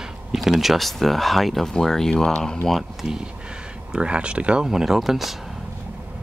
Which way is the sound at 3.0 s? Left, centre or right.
Centre.